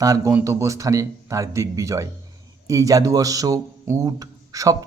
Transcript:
তার গন্তব্যস্থানে তার দিগ্বিজয়। এই জাদু অশ্ব, উট সব।